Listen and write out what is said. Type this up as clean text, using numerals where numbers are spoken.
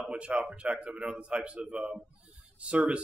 With child protective and other types of services.